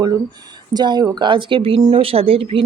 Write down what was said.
বলুন। যাই হোক, আজকে ভিন্ন স্বাদের ভিন্ন।